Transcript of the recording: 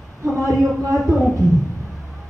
हमारी औकातों की।